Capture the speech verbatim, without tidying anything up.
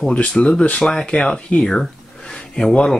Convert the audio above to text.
Pull just a little bit of slack out here, and what will